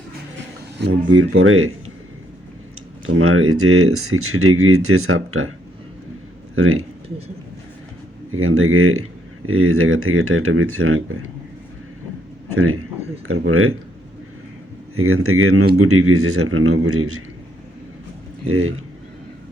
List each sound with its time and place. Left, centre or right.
0.8 s speech: right
3.2 s speech: right
6.6 s speech: right
8.3 s speech: right
12.5 s speech: right
14.9 s speech: right
18.4 s speech: right